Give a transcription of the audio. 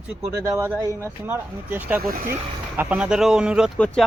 কিছু করে দেওয়া যায় এই মেসিমার, আমি চেষ্টা করছি, আপনাদেরও অনুরোধ করছি।